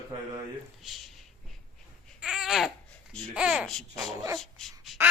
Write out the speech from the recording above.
Kayra'yı iyileştirmek için çabalar.